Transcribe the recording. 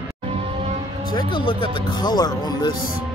Take a look at the color on this.